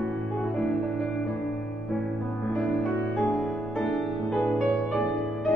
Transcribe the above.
(no speech)